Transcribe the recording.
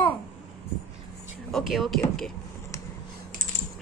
Okay.